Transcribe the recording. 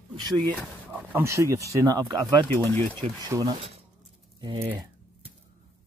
I'll show you, I'm sure you've seen it. I've got a video on YouTube showing it.